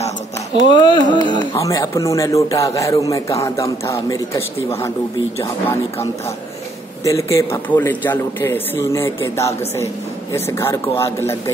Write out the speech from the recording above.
होता। हमें अपनों ने लूटा, गैरों में कहाँ दम था। मेरी कश्ती वहाँ डूबी जहाँ पानी कम था। दिल के फफोले जल उठे सीने के दाग से, इस घर को आग लग गई।